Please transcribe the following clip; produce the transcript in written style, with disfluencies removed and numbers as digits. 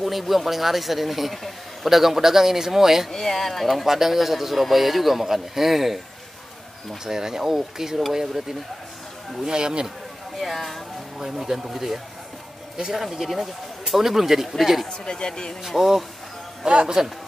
Ini ibu yang paling laris tadi nih. Pedagang-pedagang ini semua ya. Iya. Orang Padang juga satu Surabaya juga makannya. Emang seleranya oke Surabaya berarti nih. Ibunya ayamnya nih. Iya. Oh, ayamnya digantung gitu ya. Ya silakan dijadiin aja. Oh, ini belum jadi, udah jadi. Sudah jadi ini. Oh, ada yang pesan?